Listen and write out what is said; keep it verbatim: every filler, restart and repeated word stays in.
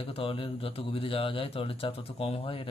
দেখো, তরলের যত গভীরে যাওয়া যায় তরলের চাপ তত কম হয়। এটা।